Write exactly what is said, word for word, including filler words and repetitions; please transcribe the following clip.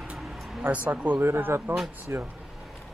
As sacoleiras já estão aqui, ó.